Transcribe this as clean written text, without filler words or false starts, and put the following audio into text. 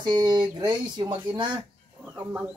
Si Grace, yung mag-ina.